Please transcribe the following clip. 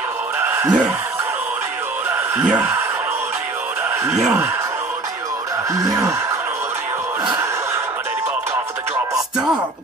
Yeah. Yeah. Yeah. Yeah. Stop!